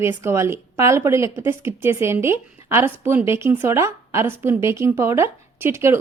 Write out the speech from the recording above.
వేసుకోవాలి. పాల పొడి లేకపోతే స్కిప్ చేసేయండి. అర spoon baking soda, అర spoon baking powder, చిటికెడు.